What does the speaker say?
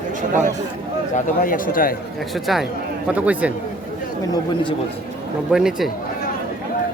তো ভাই 100 চাই। 100 চাই। কত কইছেন? আমি 90 নিচে বলছি। 90 নিচে।